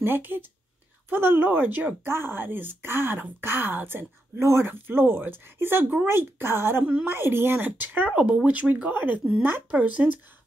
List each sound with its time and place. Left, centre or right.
0.0 s speech: right
4.4 s speech: right
6.8 s speech: centre
7.1 s speech: right
8.1 s speech: right
8.9 s speech: right